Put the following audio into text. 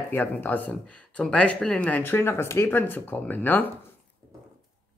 Werden lassen. Zum Beispiel in ein schöneres Leben zu kommen, ne?